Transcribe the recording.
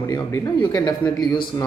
முடியும் அப்படின்னா you can definitely use.